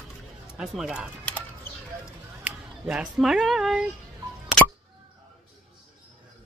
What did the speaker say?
That's my guy. That's my guy.